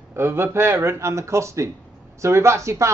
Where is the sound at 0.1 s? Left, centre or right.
Right.